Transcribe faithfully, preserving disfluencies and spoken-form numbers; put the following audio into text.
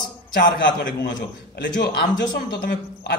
ચાર ઘાત વડે ગુણો છો. એટલે જો આમ જોશો ને તો તમે આ.